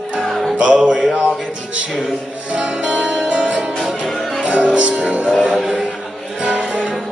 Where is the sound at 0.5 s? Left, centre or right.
Right.